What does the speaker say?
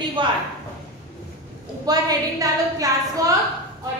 1। ऊपर हेडिंग डालो class work और।